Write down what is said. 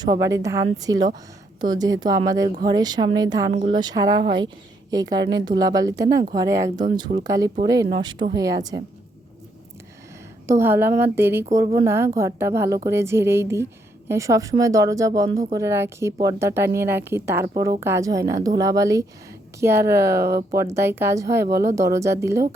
সবারই ধান ছিল, তো যেহেতু আমাদের ঘরের সামনে ধানগুলো সারা হয়, এই কারণে ধুলাবালিতে না ঘরে একদম ঝুলকালি পড়ে নষ্ট হয়ে আছে। তো ভাবলাম আমার দেরি করব না, ঘরটা ভালো করে ঝেড়েই দিই। সবসময় দরজা বন্ধ করে রাখি, পর্দা টানিয়ে রাখি, তারপরেও কাজ হয় না। ধুলাবালি কি আর পর্দায় কাজ হয় বলো, দরজা দিলেও।